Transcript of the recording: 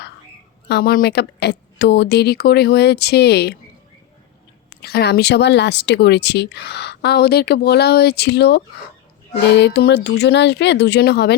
আমার মেকআপ এত দেরি করে হয়েছে, আর আমি সবার লাস্টে করেছি। আর ওদেরকে বলা হয়েছিল যে তোমরা দুজন আসবে, দুজনে হবে।